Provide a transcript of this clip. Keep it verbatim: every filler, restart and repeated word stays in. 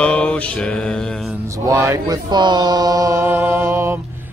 Oceans white with foam.